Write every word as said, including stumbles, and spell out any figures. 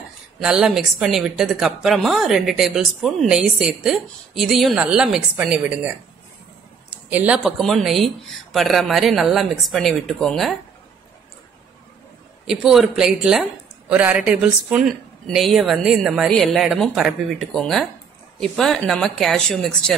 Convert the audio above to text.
நல்லா மிக்ஸ் பண்ணி விட்டதுக்கு அப்புறமா ரெண்டு டேபிள் ஸ்பூன் நெய் சேர்த்து இதையும் நல்லா மிக்ஸ் பண்ணி விடுங்க. எல்லா பக்கமும் நெய் படுற மாதிரி நல்லா மிக்ஸ் பண்ணி விட்டுக்கோங்க. இப்போ ஒரு பிளேட்டில் ஒரு அரை டேபிள் ஸ்பூன் நெய்யை வந்து இந்த மாதிரி எல்லா இடமும் பரப்பி விட்டுக்கோங்க. இப்போ நம்ம கேஷ்யூ மிக்சர்.